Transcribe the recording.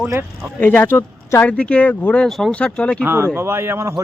এই যে এত চারিদিকে ঘুরে সংসার চলে কি করে? বাবা, এই আমার।